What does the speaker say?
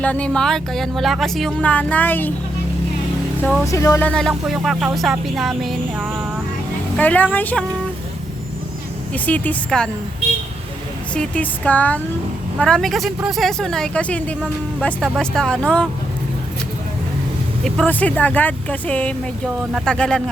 Ni Mark, ayan, wala kasi yung nanay. So, si Lola na lang po yung kakausapin namin. Kailangan siyang i-CT scan. CT scan. Marami kasing proseso na eh, kasi hindi man basta-basta ano, i-proceed agad kasi medyo natagalan nga.